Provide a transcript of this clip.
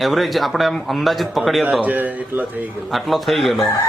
Average આપણે એમ અંદાજિત પકડીએ તો? અંદાજે એટલો થઈ ગયેલો. આટલો થઈ ગયેલો.